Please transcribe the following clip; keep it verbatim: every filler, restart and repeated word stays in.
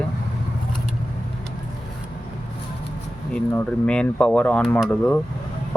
ಇಲ್ಲಿ ನೋಡ್ರಿ, main power on ಮಾಡೋದು.